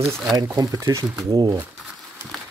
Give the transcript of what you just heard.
Das ist ein Competition Pro.